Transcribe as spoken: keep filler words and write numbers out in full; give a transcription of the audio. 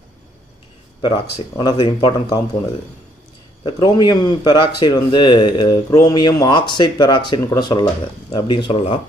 Peroxide one of the important compound இது. இந்த chromium peroxide வந்து குரோமியம் ஆக்சைடு பெராக்சைடுன்னு கூட சொல்லலாம், அதை அப்படின்னு சொல்லலாம்.